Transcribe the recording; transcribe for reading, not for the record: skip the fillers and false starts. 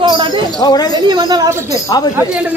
போகக்கூடாது, வெளியே வந்தால் ஆபத்து ஆபத்து. என்று.